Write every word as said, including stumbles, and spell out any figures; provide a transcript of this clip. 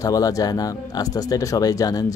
বলা যায় না আস্তে আস্তে, এটা সবাই জানেন।